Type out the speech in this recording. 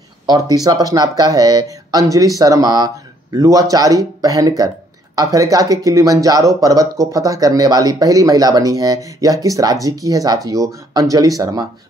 और तीसरा प्रश्न आपका है, अंजलि शर्मा लुआचारी पहनकर अफ्रीका के किलिमंजारो पर्वत को फतह करने वाली पहली महिला बनी है, यह किस राज्य की है साथियों? अंजलि शर्मा।